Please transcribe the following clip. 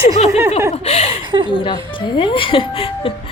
이렇게.